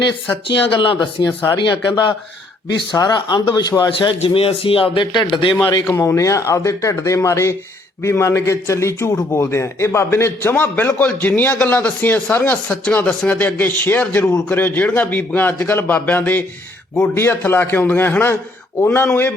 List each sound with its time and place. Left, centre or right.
0.4 s speech: left
1.5 s a man's voice: left
5.9 s a man's voice: left